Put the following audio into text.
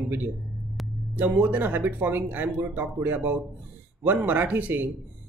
Video. Now, more than a habit forming, I am going to talk today about one Marathi saying.